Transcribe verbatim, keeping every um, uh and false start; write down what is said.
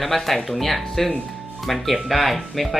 แล้วมาใส่ตรงเนี้ยซึ่งมันเก็บได้ไม่ค่อย